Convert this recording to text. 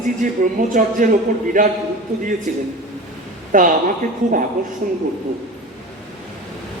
যে ব্রহ্মচর্যের ওপর বিরাট গুরুত্ব দিয়েছিলেন তা আমাকে খুব আকর্ষণ করত।